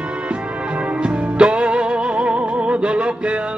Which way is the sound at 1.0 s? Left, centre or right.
Right.